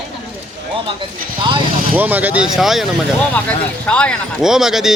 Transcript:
ஓம் அகத்தீசாய நமக. ஓம் அகத்தீசாய நமக. ஓம் அகதி.